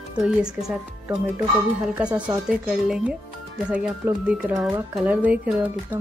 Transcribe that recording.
तो ये इसके साथ टोमेटो को भी हल्का सा सौते कर लेंगे। जैसा कि आप लोग दिख रहा होगा, कलर देख रहे हो कितना।